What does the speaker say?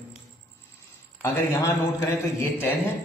अगर यहां नोट करें तो ये 10 है।